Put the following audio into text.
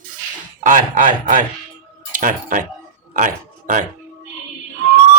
আয় আয় আয় আয় আয় আয় আয়।